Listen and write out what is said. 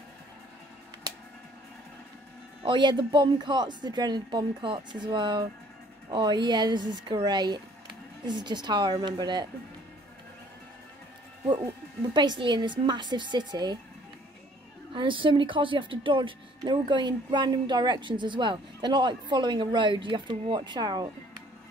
Oh yeah, the bomb carts, the dreaded bomb carts as well. Oh yeah, this is great. This is just how I remembered it. We're basically in this massive city. And there's so many cars you have to dodge. They're all going in random directions as well. They're not like following a road, you have to watch out.